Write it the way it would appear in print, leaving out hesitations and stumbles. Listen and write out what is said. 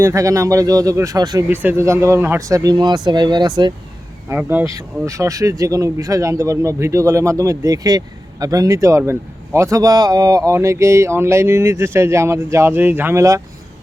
থাকা নাম্বারে যোগাযোগ করে সরাসরি বিস্তারিত জানতে পারবেন। হোয়াটসঅ্যাপ, ইমো আছে, ভাইবার আছে, আপনার সরাসরি যে কোনো বিষয় জানতে পারবেন বা ভিডিও কলের মাধ্যমে দেখে আপনারা নিতে পারবেন। অথবা অনেকেই অনলাইনে নিতে চায় যে আমাদের যাওয়া ঝামেলা।